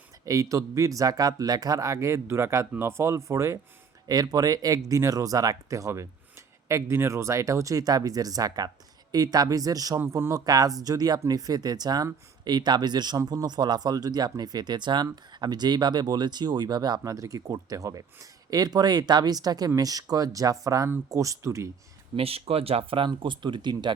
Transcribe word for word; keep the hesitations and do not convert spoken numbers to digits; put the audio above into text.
এই তদবির জাকাত লেখার আগে দুরাকাত নফল পড়ে এরপরে একদিনের রোজা রাখতে হবে। একদিনের রোজা, এটা হচ্ছে এই তাবিজের জাকাত। এই তাবিজের সম্পূর্ণ কাজ যদি আপনি পেতে চান, এই তাবিজের সম্পূর্ণ ফলাফল যদি আপনি পেতে চান, আমি যেইভাবে বলেছি ওইভাবে আপনাদেরকে করতে হবে। এরপরে এই তাবিজটাকে মেশক জাফরান কস্তুরি, মেশক জাফরান কস্তুরি তিনটা।